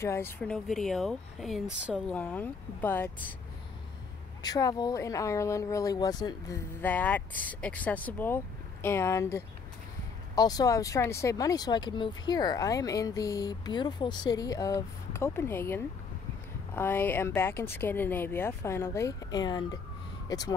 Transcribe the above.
Apologize for no video in so long, but travel in Ireland really wasn't that accessible, and also I was trying to save money so I could move here. I am in the beautiful city of Copenhagen. I am back in Scandinavia finally, and it's